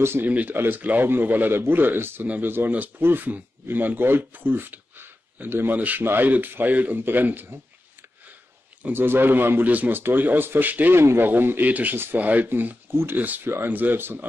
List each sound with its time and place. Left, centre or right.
0.2 s speech: right
1.5 s a man's voice: right
3.6 s speech: right
5.8 s a man's voice: right
8.9 s a man's voice: right
9.7 s speech: right
11.0 s a man's voice: right
11.2 s speech: right
12.4 s a man's voice: right
13.2 s speech: right